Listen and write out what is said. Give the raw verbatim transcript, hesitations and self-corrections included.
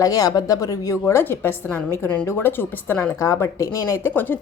అలాగే అబద్ధపు రివ్యూ కూడా చెప్పేస్తున్నాను మీకు, రెండు కూడా చూపిస్తున్నాను కాబట్టి నేనైతే కొంచెం.